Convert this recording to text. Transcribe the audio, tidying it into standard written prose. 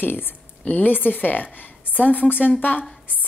Laissez faire. Ça ne fonctionne pas,